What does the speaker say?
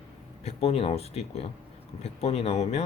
100번이 나올 수도 있고요. 그럼 100번이 나오면